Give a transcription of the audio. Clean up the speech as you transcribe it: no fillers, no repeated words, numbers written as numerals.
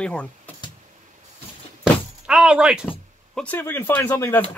Horn. All right, let's see if we can find something that's